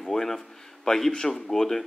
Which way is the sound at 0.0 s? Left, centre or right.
Centre.